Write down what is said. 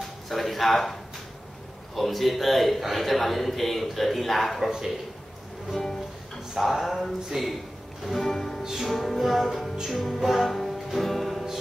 สวัสดีครับ ผมชื่อเต้ยวันนี้จะมาเล่นเพลงเธอที่รัก โอเค 3 4 ชูวับชูวับ。